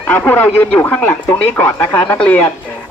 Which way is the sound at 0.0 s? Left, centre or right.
Left.